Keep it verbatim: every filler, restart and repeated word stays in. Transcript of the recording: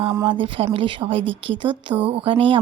আমাদের ফ্যামিলির সবাই দীক্ষিত, তো ওখানেই।